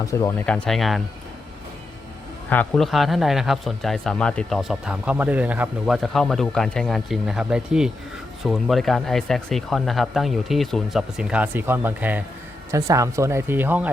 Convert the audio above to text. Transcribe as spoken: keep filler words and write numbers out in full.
สะดวกในการใช้งาน หากคุณลูกค้าท่านใดนะครับ สนใจสามารถติดต่อสอบถามเข้ามาได้เลยนะครับ หรือว่าจะเข้ามาดูการใช้งานจริงนะครับ ได้ที่ศูนย์บริการ i s a c ซีคอนนะครับ ตั้งอยู่ที่ศูนย์สรรพสินค้าซีคอนบางแค ชั้น สาม โซน ไอ ที ห้อง